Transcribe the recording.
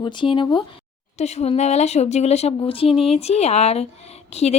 গুছিয়ে নেবো। তো সন্ধ্যাবেলা সবজিগুলো সব গুছিয়ে নিয়েছি, আর খিদে।